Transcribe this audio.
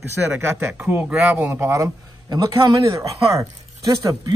Like I said, I got that cool gravel in the bottom, and look how many there are. Just a